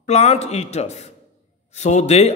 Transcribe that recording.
plant eaters, so they